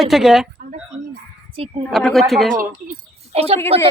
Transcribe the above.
থেকে আপনি কই থেকে? এসব।